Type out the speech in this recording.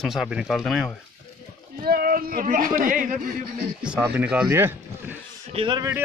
सांप भी निकाल देना यहाँ। सांप भी निकाल दिए। इधर वीडियो।